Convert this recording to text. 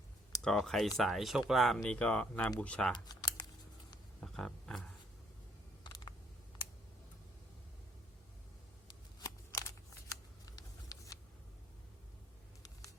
ก็ใครสายโชคลาภนี่ก็น่าบูชา นะครับ